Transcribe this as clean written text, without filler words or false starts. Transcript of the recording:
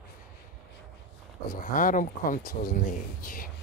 Az a három kanc, az négy.